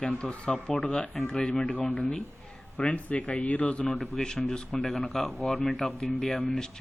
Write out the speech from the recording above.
ఎంతో సపోర్ట్గా, ఎంకరేజ్మెంట్గా ఉంటుంది. ఫ్రెండ్స్, ఇక ఈరోజు నోటిఫికేషన్ చూసుకుంటే కనుక Government of the India Ministry.